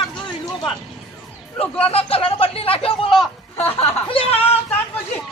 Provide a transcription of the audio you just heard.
લુગડાનો colour બદલી નાખ્યો, બોલો. અલ્યા, તાન પછી.